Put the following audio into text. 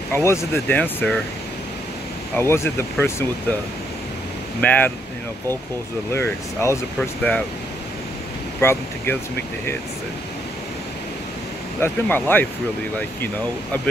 I wasn't the dancer. I wasn't the person with the mad, vocals or lyrics. I was the person that brought them together to make the hits. And that's been my life, really. Like, I've